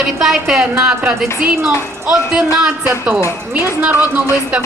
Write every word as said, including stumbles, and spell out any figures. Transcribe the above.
Вітайте на традиційну одинадцяту міжнародну виставку.